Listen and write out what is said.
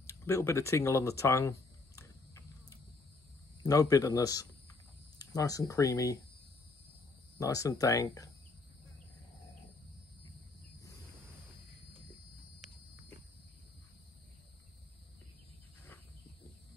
A little bit of tingle on the tongue. No bitterness. Nice and creamy. Nice and dank.